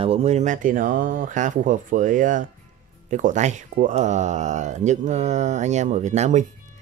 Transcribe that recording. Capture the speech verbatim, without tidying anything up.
bốn mươi mi li mét thì nó khá phù hợp với cái cổ tay của uh, những anh em ở Việt Nam mình.